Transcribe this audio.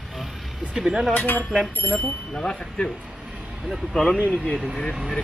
इसके बिना लगा दें अगर क्लैंप के बिना तो लगा सकते हो, है ना, कोई प्रॉब्लम नहीं होनी चाहिए। मेरे।